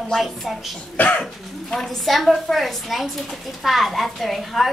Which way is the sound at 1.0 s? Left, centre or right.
Left.